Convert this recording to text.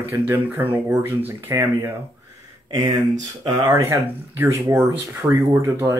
Condemned Criminal Origins and Kameo. And I already had Gears of War was pre-ordered.